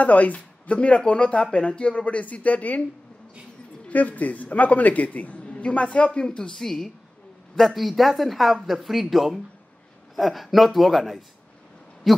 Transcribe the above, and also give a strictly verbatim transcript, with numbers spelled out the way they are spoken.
Otherwise, the miracle will not happen until everybody is seated in fifties. Am I communicating? You must help him to see that he doesn't have the freedom uh, not to organize. You